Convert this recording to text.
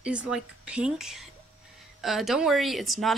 is like pink. Don't worry, it's not